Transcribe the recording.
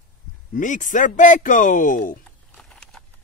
Mixer Beko.